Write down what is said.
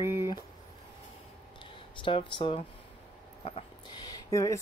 Stuff, so either way, it's